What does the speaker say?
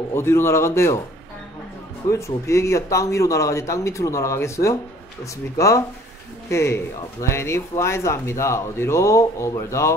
어디로 날아간대요? 그렇죠. 비행기가 땅 위로 날아가지 땅 밑으로 날아가겠어요? 됐습니까? 오케이. A plane flies 합니다. 어디로? Over the